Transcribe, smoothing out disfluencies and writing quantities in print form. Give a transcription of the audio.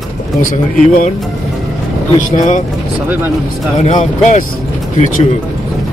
मसँग इभन, कृष्ण, सबैमा नमस्कार। अनि अफकोर्स क्रिचु।